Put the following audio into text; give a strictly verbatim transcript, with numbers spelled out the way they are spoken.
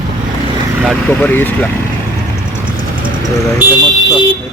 घाटकोपर ईस्टला. हे बघा, इथे मस्त.